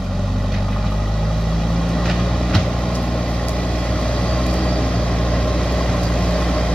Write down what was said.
(no speech)